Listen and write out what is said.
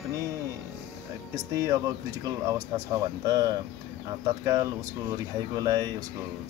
पनि त्यस्तै अब क्रिटिकल अवस्था छ भने त तत्काल उसको रिहाइको लागि उसको।